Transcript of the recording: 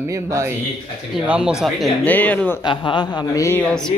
También va y vamos a atenderlos, ajá, amigos.